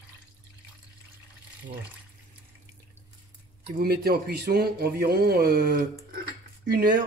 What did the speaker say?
Voilà. Et vous mettez en cuisson environ 1 heure.